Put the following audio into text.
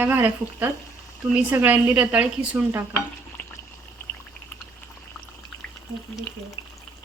घाऱ्या फुगतात. तुम्ही सगळ्यांनी रताळे खिसून टाका.